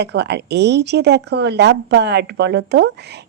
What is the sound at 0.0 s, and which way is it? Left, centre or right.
Speech, right.